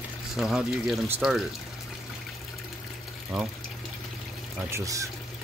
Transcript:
So how do you get them started? Well, I just